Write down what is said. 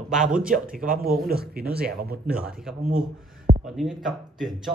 3-4 triệu thì các bác mua cũng được, vì nó rẻ vào một nửa thì các bác mua. Còn những cái cặp tuyển chọn.